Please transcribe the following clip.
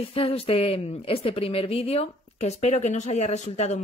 Este primer vídeo, que espero que no os haya resultado.